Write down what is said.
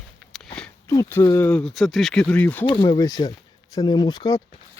Тут це трішки другі форми висять. Це не мускат.